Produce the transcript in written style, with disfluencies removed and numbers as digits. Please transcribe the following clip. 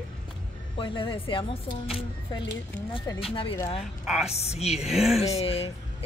Pues les deseamos una feliz Navidad. Así es.